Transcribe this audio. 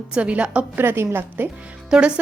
चवीला अप्रतिम लागते. थोडंसं.